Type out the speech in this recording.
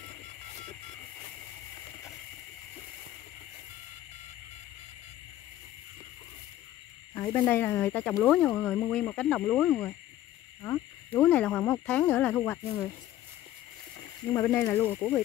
Ở bên đây là người ta trồng lúa nha mọi người, mua nguyên một cánh đồng lúa mọi người. Đó, lúa này là khoảng một tháng nữa là thu hoạch nha mọi người. Nhưng mà bên đây là lúa của người.